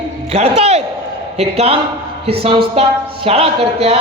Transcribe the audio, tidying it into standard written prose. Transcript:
घडतायत. हे काम ही संस्था शाळा करत्या.